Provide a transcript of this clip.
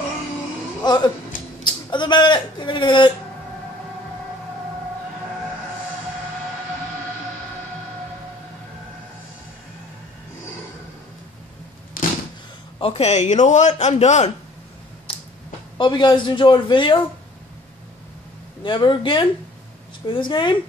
Okay, you know what? I'm done. Hope you guys enjoyed the video. Never again. Screw this game.